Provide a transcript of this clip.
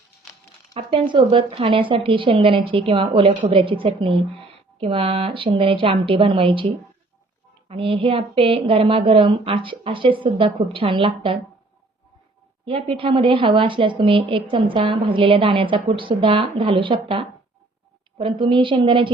आप्प्यांसोबत खाण्यासाठी शेंगदाण्याची किंवा ओल्या खोबऱ्याची चटणी किंवा शेंगदाण्याची आमटी बनवायची आणि हे आप्पे गरमागरम असेचसुद्धा खूप छान लागतात. या पिठामध्ये हवं असल्यास तुम्ही एक चमचा भाजलेल्या दाण्याचा कूटसुद्धा घालू शकता, परंतु मी शेंगदाण्याची.